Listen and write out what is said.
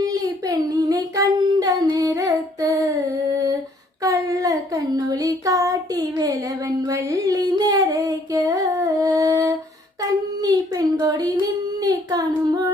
പെണ്ണിനെ കണ്ട നേരത്ത് കള്ള കണ്ണൊളി കാട്ടി വേലവൻ വള്ളി നേരേക്ക്. കന്നി പെൺകൊടി നിന്നെ കാണുമ്പോൾ.